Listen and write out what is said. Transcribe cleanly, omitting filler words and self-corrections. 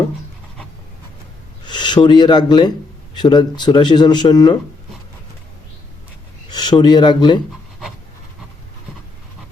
সরিয়ে রাখলে, 84 জন সৈন্য সরিয়ে রাখলে।